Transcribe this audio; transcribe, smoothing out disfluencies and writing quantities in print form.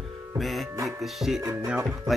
Man, nigga shitting out like.